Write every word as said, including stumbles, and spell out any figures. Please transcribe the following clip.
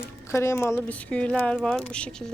Kremalı bisküviler var. Bu şekilde.